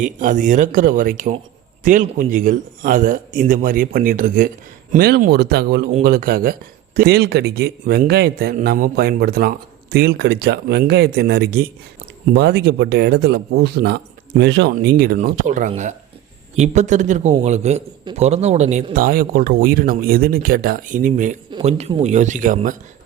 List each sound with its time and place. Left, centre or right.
0.0 s a man's voice: right